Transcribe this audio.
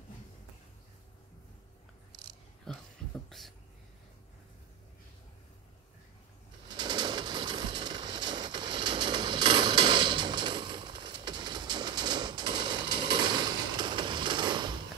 Oh, oops.